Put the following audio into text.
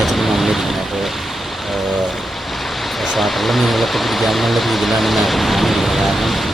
വെച്ചിട്ട് നമ്മളിരിക്കുന്നത്. അപ്പോൾ ഫ്രഷ് വാട്ടറിലെ മീനുകളൊക്കെ പിടിക്കാമെന്നുള്ള രീതിയിലാണ് ഞാനിരിക്കുന്നത്. കാരണം.